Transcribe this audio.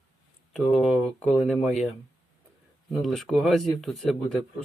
То коли немає надлишку газів, то це буде просто.